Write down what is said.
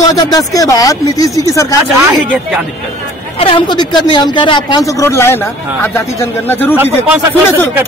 2010 के बाद नीतीश जी की सरकार आ ही गई, क्या दिक्कत है? अरे हमको दिक्कत नहीं, हम कह रहे हैं आप 500 करोड़ लाए ना, आप जाति जनगणना जरूर कीजिए।